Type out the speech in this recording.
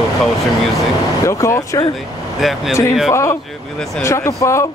Culture music. Ill Culture? Definitely. Definitely. Team Foe? We listen to Chuck-a-Foe?